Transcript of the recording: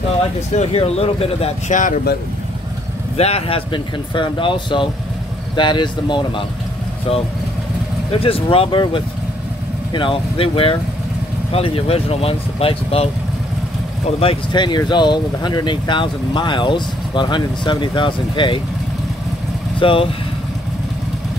So I can still hear a little bit of that chatter, but that has been confirmed also. That is the Motomount. So they're just rubber with, you know, they wear. Probably the original ones. The bike's about, well, the bike is 10 years old with 108,000 miles. It's about 170,000 K. So